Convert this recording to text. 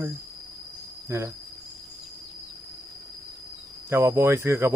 นี่แหละ แต่ว่าบ่เอ่ยชื่อก็